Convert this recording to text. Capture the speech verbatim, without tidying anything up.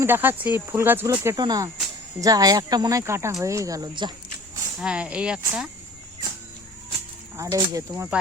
দেখাচ্ছি, ফুল গাছগুলো কেটো না। যা, একটা মনে হয় কাটা হয়েই গেল, যা। হ্যাঁ, এই একটা, আর এই যে তোমার।